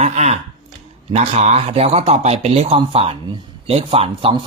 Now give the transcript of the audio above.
อ่ะ นะคะ แล้วก็ต่อไปเป็นเลขความฝัน เลขฝัน